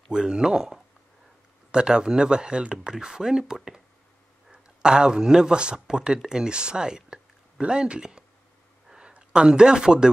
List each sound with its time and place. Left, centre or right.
0.1 s speech: centre